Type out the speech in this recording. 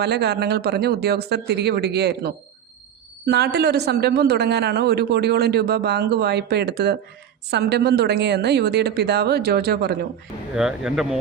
പല കാരണങ്ങൾ പറഞ്ഞ് ഉദ്യോഗസ്ഥർ തിരികെ വിടുകയായിരുന്നു. നാട്ടിലൊരു സംരംഭം തുടങ്ങാനാണ് 1 കോടിയോളം രൂപ ബാങ്ക് വായ്പ എടുത്തത് സംരംഭം തുടങ്ങിയതെന്ന് യുവതിയുടെ പിതാവ് ജോജോ പറഞ്ഞു. എന്റെ.